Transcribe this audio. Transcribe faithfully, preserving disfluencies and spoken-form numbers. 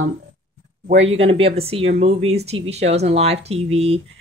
Where you're gonna be able to see your movies, T V shows, and live T V.